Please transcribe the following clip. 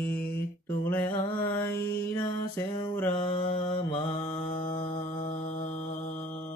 Tule aina seuraamaan.